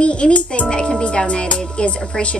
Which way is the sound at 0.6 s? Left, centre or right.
Left.